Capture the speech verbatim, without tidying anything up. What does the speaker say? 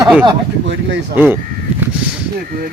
കുറച്ച് പേടിയുള്ള കേസാ. ഉം. കുറച്ച് പേടി.